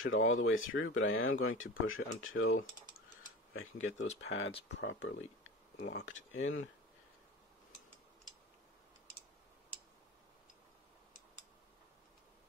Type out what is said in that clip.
It all the way through, but I am going to push it until I can get those pads properly locked in.